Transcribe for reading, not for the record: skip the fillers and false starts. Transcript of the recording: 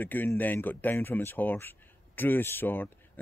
Dragoon then got down from his horse, drew his sword, and